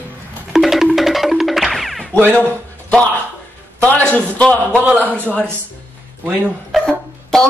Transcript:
وينه؟ طاع طاع لشوف طاع، والله لا اهرسه هرس. وينه؟ طاع.